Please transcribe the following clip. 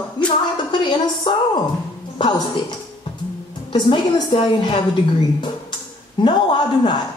You know, I have to put it in a song. Post it. Does Megan Thee Stallion have a degree? No, I do not.